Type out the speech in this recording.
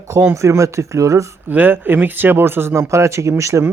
Confirm'e tıklıyoruz ve MXC borsasından para çekim işlemimiz.